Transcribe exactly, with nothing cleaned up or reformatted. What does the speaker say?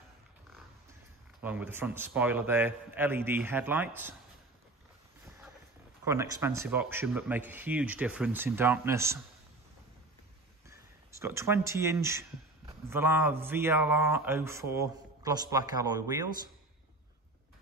Along with the front spoiler there, L E D headlights. Quite an expensive option, but make a huge difference in darkness. It's got twenty inch Velar V L R oh four gloss black alloy wheels.